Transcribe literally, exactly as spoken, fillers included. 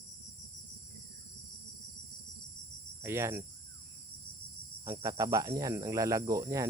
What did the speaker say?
Ayan. Ang tataba niyan, ang lalago niyan.